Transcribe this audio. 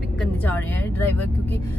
Pick करने जा रहे हैं ड्राइवर, क्योंकि।